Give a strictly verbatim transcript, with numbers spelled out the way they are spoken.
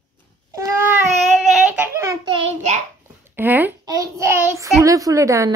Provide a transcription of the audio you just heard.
হ্যাঁ, ফুলে ফুলে ডানা।